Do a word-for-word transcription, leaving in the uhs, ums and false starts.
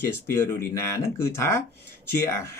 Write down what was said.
ជា Spirulina ហ្នឹងគឺថាជាអា